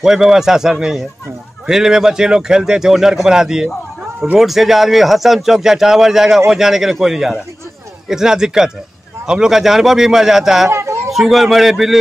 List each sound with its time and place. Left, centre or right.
0.0 s speech: centre
10.7 s a sound: right
11.1 s speech: centre